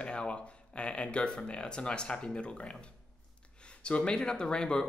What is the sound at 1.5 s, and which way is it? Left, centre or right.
A man's voice, centre.